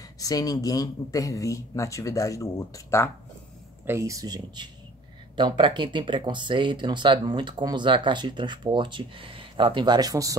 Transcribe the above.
Sem ninguém intervir na atividade do outro, tá? É isso, gente. Então, para quem tem preconceito e não sabe muito como usar a caixa de transporte, ela tem várias funções.